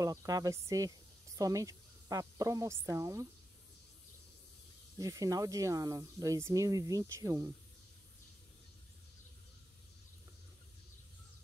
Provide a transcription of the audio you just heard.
Colocar vai ser somente para promoção de final de ano 2021.